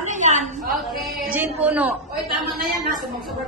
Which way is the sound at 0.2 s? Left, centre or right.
Right.